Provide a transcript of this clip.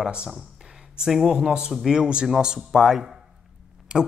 Oração. Senhor, nosso Deus e nosso Pai, eu